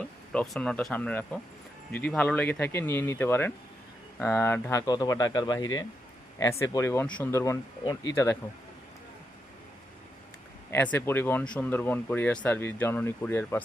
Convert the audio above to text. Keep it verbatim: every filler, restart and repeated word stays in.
Tops ওড়নাটা সামনে রাখো। যদি ভালো লেগে থাকে নিয়ে নিতে পারেন, ঢাকা অথবা ঢাকার বাহিরে এস এ পরিবহন সুন্দরবন, এটা দেখো, এস এ পরিবহন, সুন্দরবন কুরিয়ার সার্ভিস, জননী কুরিয়ার।